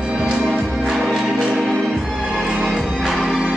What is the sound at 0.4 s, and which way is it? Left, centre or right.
Music, centre.